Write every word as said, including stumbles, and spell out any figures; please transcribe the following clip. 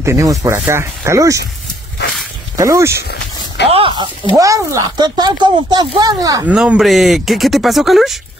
Tenemos por acá. ¡Calush! ¡Calush! ¡Ah! ¡Guarda! ¿Qué tal? ¿Cómo estás, guarda? No, hombre, ¿qué, qué te pasó, Calush?